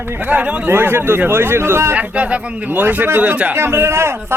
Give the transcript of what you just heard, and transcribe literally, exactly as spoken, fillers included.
মহিষের দুধ, মহিষের দুধ, মহিষের দুধের চা।